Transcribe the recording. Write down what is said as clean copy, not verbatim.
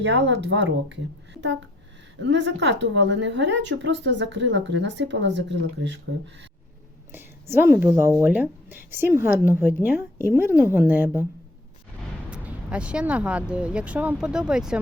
Стояла 2 роки. Так, не закатувала не в гарячу, просто закрила, насипала, закрила кришкою. З вами була Оля. Всім гарного дня і мирного неба. А ще нагадую, якщо вам подобається